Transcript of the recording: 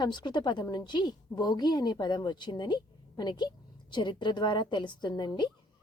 సంస్కృత పదం నుంచి భోగి అనే పదం వచ్చిందని మనకి చరిత్ర ద్వారా తెలుస్తుందండి.